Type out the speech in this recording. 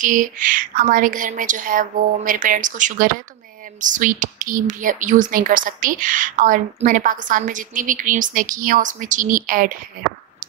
कि हमारे घर में जो है वो मेरे पेरेंट्स को शुगर है, तो मैं sweet cream use नहीं कर सकती। और मैंने पाकिस्तान में जितनी भी क्रीम्स देखी हैं उसमें चीनी ऐड है।